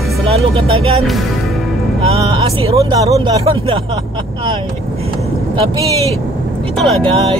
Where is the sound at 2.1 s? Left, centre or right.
Right.